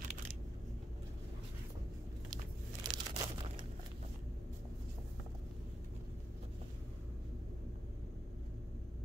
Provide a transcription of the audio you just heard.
(no speech)